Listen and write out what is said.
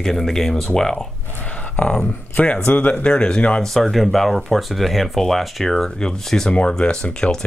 Get in the game as well. So yeah, so there it is. You know, I've started doing battle reports. I did a handful last year. You'll see some more of this in Kill Team.